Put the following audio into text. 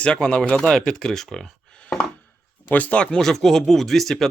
Як вона виглядає під кришкою. Ось так, може, в кого був 250.